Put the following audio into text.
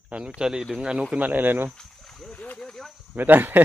อนุจารีดึงอนุขึ้นมาได้เลยนุ เดี๋ยว ไม่ได้